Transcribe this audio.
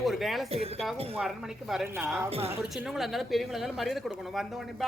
ஒரு வேலை செய்யறதுக்காக உங்க அரண்மனைக்கு வரேன்னா ஒரு சின்னவங்களா இருந்தாலும் பெரியவங்களா இருந்தாலும் மரியாதை கொடுக்கணும். வந்த உடனே.